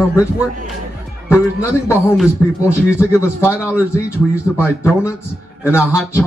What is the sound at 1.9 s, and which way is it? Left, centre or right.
A man's voice, centre.